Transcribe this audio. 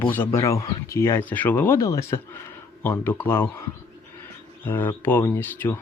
Бо забирав ті яйця, що виводилися, он доклав повністю.